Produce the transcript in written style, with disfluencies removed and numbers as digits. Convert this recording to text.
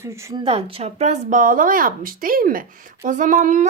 Üçünden çapraz bağlama yapmış değil mi? O zaman bunlar